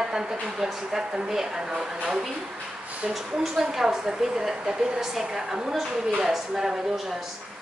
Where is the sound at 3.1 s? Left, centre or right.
Centre.